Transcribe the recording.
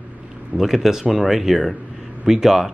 Look at this one right here. We got